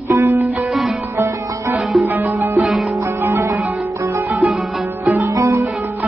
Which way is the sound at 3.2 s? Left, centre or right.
Right.